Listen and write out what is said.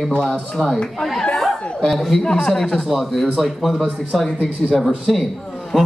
Last night. And he said he just loved it. It was like one of the most exciting things he's ever seen.